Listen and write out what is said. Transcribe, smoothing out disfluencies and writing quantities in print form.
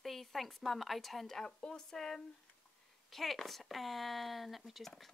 The Thanks Mum I Turned Out Awesome kit, and let me just